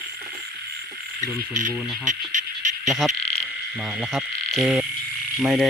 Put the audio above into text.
อุดมสมบูรณ์นะครับ แล้วครับ มาแล้วครับ เจอ ไม่ได้